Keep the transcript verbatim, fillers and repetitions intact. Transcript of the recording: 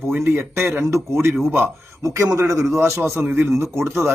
Point എട്ട് രണ്ട് കോടി രൂപ മുഖ്യമന്ത്രിയുടെ ദുരിതാശ്വാസ നിധിയിൽ നിന്ന് കൊടുത്തതായി.